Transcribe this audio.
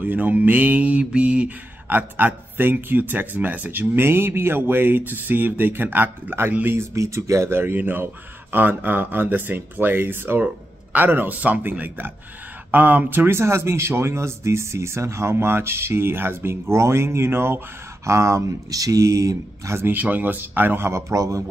You know, maybe a thank you text message, maybe a way to see if they can at least be together, you know, on the same place, or I don't know, something like that. Teresa has been showing us this season how much she has been growing, you know. She has been showing us, I don't have a problem.